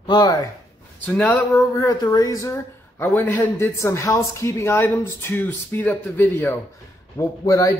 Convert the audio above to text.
Alright, so now that we're over here at the RZR, I went ahead and did some housekeeping items to speed up the video. What I